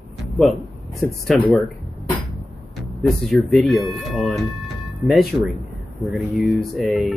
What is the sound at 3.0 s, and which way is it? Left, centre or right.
Speech, centre.